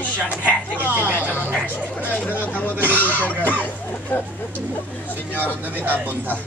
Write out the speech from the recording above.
Sciancati chi ti piacciono nascere. N'altra volta che mi sciancate. Signora, nd'aviti a bontà.